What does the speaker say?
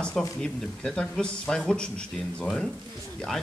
Astorf neben dem Klettergerüst zwei Rutschen stehen sollen. Die eine